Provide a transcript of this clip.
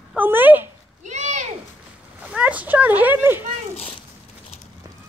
Oh, me? Yeah. I'm actually trying to hit me.